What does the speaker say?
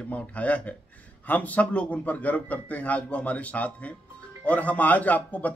जिम्मा उठाया है। हम सब लोग उन पर गर्व करते हैं। आज वो हमारे साथ हैं और हम आज आपको।